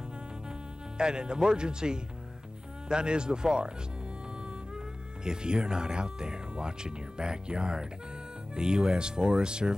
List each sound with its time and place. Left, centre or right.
0.9 s speech: centre
5.2 s speech: centre